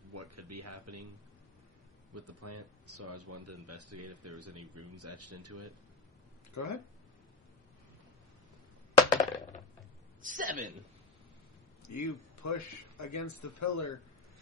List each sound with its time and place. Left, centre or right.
0.1 s speech: right
2.1 s a man's voice: right
6.5 s speech: left
8.9 s coin: centre
10.2 s a man's voice: right
11.8 s a man's voice: left